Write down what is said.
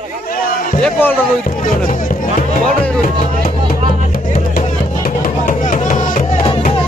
ये कोल रोई दोनों। कोल रोई।